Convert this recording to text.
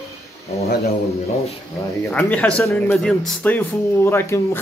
وهذا هو ال mélange. عمي حسن من مدينة سطيف وراكم.